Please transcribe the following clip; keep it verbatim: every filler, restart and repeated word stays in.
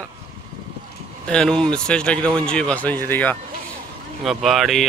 اینو مسیج لگی اونجی بس اونجی دیگه. پہاڑی۔